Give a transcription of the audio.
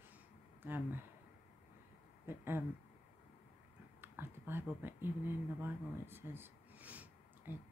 But like the Bible, but even in the Bible it says, it